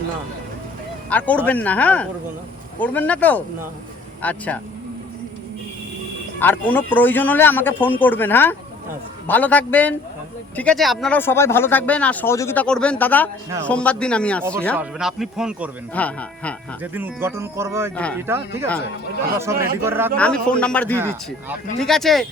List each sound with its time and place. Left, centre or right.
1.1 s speech: centre
6.4 s speech: centre
16.8 s speech: centre
17.9 s speech: centre
18.3 s speech: centre
20.1 s speech: centre
20.9 s speech: centre